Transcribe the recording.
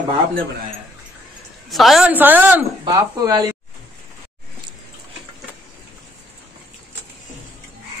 बाप ने बनाया है। सायन सायन बाप को गाली।